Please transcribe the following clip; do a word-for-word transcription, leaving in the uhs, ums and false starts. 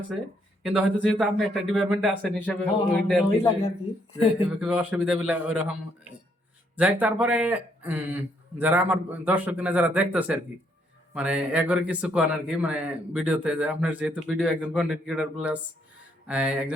আছে, কিন্তু হয়তো যেহেতু আপনি একটা ডিপার্টমেন্টে আছেন হিসেবে হ্যাঁ, ওইটা আর কি ওই লাগে আর কি। যে খুবই অসুবিধা গুলা ওইরকম। যাই হোক, তারপরে উম, যারা আমার দর্শক কিনা যারা দেখতেছে আর কি, মানে একবারে কিছু কন আর কি, মানে ভিডিওতে যে আপনার যেহেতু ভিডিও একজন content creator plus একজন।